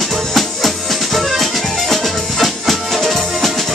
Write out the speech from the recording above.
(no speech)